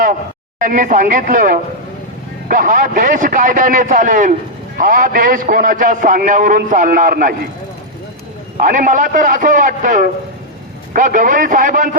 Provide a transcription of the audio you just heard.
त्यांनी सांगितलं का हा देश कायद्याने चालेल, हा देश कोणाच्या सांगण्यावरून चालणार नाही. आणि मला तर असं वाटतं का गवई साहेबांचं.